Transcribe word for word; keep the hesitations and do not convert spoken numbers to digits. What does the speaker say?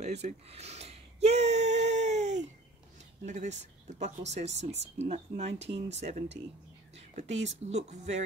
Amazing. Yay! And look at this. The buckle says since nineteen seventy. But these look very